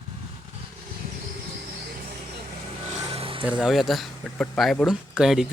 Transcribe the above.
तर जाऊया आता पटपट पाय पडून. कळडी.